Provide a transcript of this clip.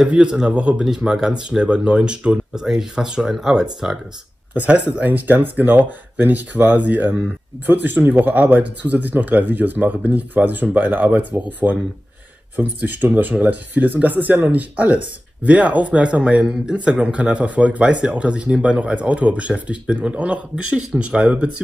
Videos in der Woche bin ich mal ganz schnell bei 9 Stunden, was eigentlich fast schon ein Arbeitstag ist. Das heißt jetzt eigentlich ganz genau, wenn ich quasi 40 Stunden die Woche arbeite, zusätzlich noch 3 Videos mache, bin ich quasi schon bei einer Arbeitswoche von 50 Stunden, was schon relativ viel ist. Und das ist ja noch nicht alles. Wer aufmerksam meinen Instagram-Kanal verfolgt, weiß ja auch, dass ich nebenbei noch als Autor beschäftigt bin und auch noch Geschichten schreibe, beziehungsweise